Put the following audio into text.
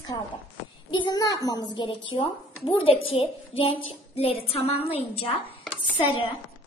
Kaldı. Bizim ne yapmamız gerekiyor? Buradaki renkleri tamamlayınca sarı,